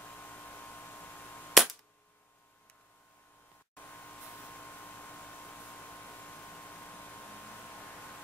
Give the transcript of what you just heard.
(no speech)